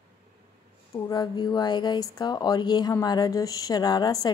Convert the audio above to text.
पूरा व्यू आएगा इसका। और ये हमारा जो शरारा सेट।